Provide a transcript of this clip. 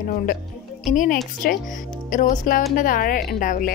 ഉണ്ട്. ഇനി next rose ഫ്ലവറിന്റെ താഴെ ഉണ്ടാവില്ലേ,